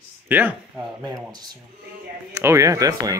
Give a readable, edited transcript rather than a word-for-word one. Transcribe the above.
Yeah. Man wants a serum. Oh yeah, definitely.